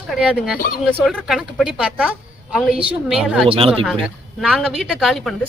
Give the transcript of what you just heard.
கிடையாதுங்க. இவங்க சொல்ற கணக்குப்படி பார்த்தா அவங்க இஷ்யூ மேல ஆச்சுன்னு சொன்னாங்க. நாங்க வீட்டை காலி பண்ணது.